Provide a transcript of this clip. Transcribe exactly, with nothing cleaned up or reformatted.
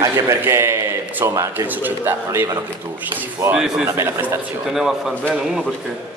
Anche perché, insomma, anche le società volevano che tu uscissi fuori con una Sì, sì, sì, bella prestazione. Ci tenevo a far bene, uno perché